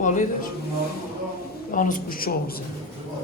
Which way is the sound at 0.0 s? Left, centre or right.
Left.